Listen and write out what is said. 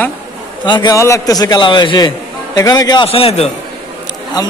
তোমার কেমন লাগতেছে কালাবা এসে? এখানে কেউ আসে নাই তো?